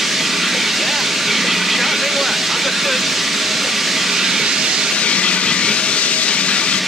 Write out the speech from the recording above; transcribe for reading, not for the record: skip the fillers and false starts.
Yeah. Starting work. Understood.